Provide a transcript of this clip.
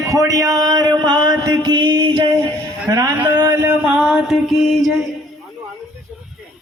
ખોડિયાર માત કી જય, રાંદલ માત કી જય.